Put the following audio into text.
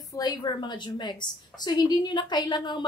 Flavor, mga Jumex. So, hindi nyo na kailangang